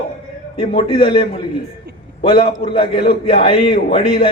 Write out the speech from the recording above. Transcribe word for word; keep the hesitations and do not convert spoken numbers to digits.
ती मोठी झाली आहे मुलगी. कोल्हापूरला गेलो, ती आई वडील.